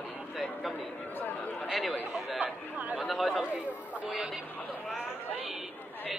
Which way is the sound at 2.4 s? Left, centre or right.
Right.